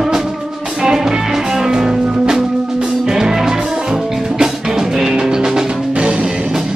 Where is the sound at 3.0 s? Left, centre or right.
Centre.